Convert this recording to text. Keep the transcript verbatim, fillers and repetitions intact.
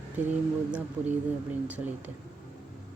பிரியும் போது தான் புரியுது அப்படின்னு சொல்லிட்டு.